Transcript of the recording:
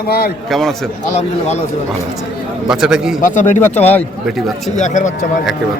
ভাই। কেমন আছেন? আলহামদুলিল্লাহ, ভালো আছি ভাই। ভালো আছে। বাচ্চাটা কি? বাচ্চা বেটি বাচ্চা ভাই। বেটি বাচ্চা। একের বাচ্চা ভাই। একেবারে।